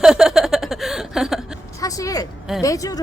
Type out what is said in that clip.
사실 네. 메주를.